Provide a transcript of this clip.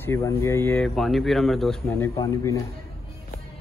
बन दिया। ये पानी पी रहा मेरे दोस्त, मैंने पानी पीना है।